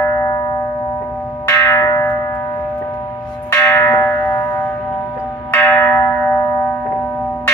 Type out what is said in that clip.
(no speech)